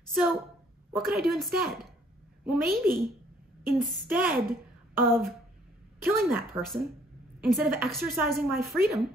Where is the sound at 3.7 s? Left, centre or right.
Centre.